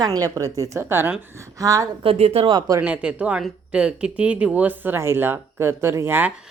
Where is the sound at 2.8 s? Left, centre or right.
Centre.